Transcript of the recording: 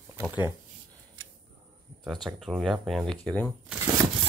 Oke, kita cek dulu ya apa yang dikirim.